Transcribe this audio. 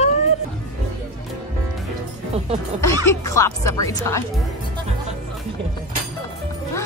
He claps every time.